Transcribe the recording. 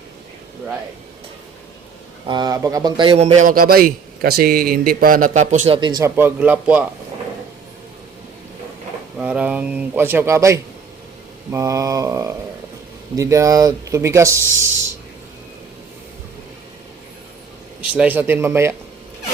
Right. Abang-abang tayo mamaya mga kabay kasi hindi pa natapos natin sa paglapwa. Parang kuan siya kabay. Hindi na tumigas. Slice natin mamaya.